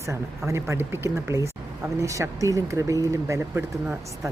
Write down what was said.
ആണ്, അവനെ പഠിപ്പിക്കുന്ന പ്ലേസ്, അവനെ ശക്തിയിലും കൃപയിലും ബലപ്പെടുത്തുന്ന സ്ഥലം.